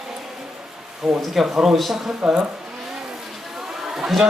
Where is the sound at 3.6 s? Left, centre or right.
Centre.